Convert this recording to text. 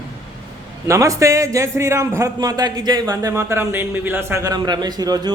నమస్తే, జై శ్రీరామ్, భరత్ మాతాకి జై, వందే మాతరం. నేను మీ విలాసాగరం రమేష్. ఈరోజు